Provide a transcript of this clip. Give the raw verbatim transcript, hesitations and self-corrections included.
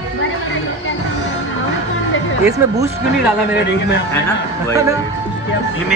इसमें बूस्ट क्यों नहीं डाला मेरे दूध में? है ना, वही।